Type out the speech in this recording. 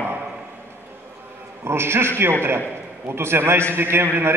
Русчушкия отряд от 18 декември.